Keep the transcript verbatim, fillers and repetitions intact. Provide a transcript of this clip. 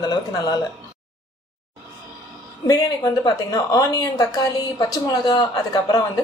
அளவுக்கு நல்லா இல்லை. பிரியாணிக்கு வந்து பார்த்தீங்கன்னா ஆனியன், தக்காளி, பச்சை மிளகா, அதுக்கப்புறம் வந்து.